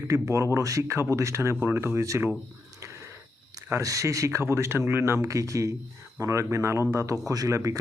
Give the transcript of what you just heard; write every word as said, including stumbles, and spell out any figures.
একটি বড় বড় শিক্ষা প্রতিষ্ঠানে পরিণত হয়েছিল। আর সেই শিক্ষা প্রতিষ্ঠানগুলির নাম কী কী? মনে রাখবে, নালন্দা, তক্ষশিলা।